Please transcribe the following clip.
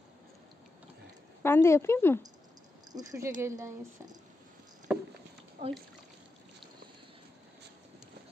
Ben de yapayım mı? Üşüyecek elden yesen. Ay.